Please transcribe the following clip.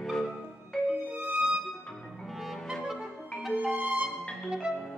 (no speech)